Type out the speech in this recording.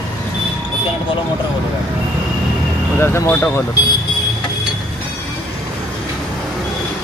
उसके नट खोलो, मोटर खोलो, उधर से मोटर खोलो।